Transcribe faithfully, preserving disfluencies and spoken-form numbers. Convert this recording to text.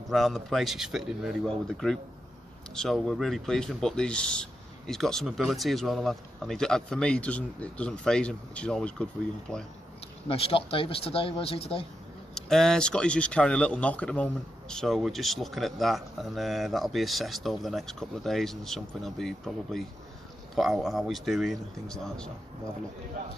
Round the place, he's fitted in really well with the group, so we're really pleased with him. But he's he's got some ability as well, the lad, and he for me he doesn't it doesn't faze him, which is always good for a young player. No Scott Davis today. Where's he today? Uh, Scotty's just carrying a little knock at the moment, so we're just looking at that, and uh, that'll be assessed over the next couple of days, and something will be probably put out how he's doing and things like that. So we'll have a look.